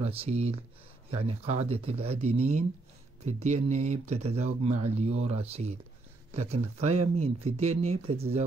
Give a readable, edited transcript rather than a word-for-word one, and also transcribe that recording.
اليوراسيل، يعني قاعدة الأدينين في ال DNA بتتزاوج مع اليوراسيل، لكن الثيامين في ال DNA بتتزاوج.